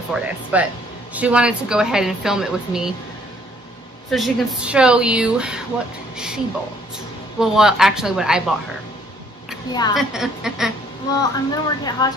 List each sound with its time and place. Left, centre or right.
0.1 s a woman's voice: centre
4.1 s a woman's voice: centre
9.9 s a woman's voice: centre
11.1 s speech: centre